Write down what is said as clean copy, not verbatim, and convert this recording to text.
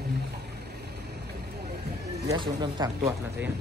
Rẽ xuống đâm thẳng tuột là thấy.